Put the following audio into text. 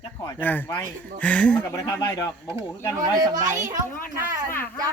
จักข่อยจักไว มันก็บ่ได้ขับไวดอก บ่ฮู้คือกันว่าไวส่ำใด เฮา